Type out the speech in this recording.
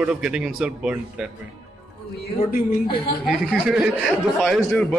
Of getting himself burnt that way. What do you mean by that? The fire is still burning.